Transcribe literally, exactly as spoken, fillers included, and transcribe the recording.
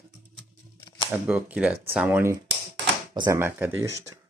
Ebből ki lehet számolni az emelkedést.